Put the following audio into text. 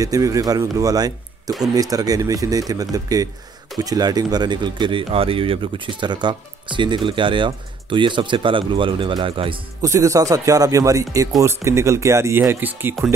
जितने भी free fire में ग्लू वाल आए तो उनमें इस तरह के एनिमेशन नहीं थे, मतलब कि कुछ लाइटिंग वगैरह निकल के आ रही हो या फिर कुछ इस तरह का सीन निकल के आ रहा हो। तो ये सबसे पहला ग्लू वाल होने वाला है गाइस। उसी के साथ साथ यार अभी हमारी एक और स्किन निकल के आ रही है, किसकी खुंडे।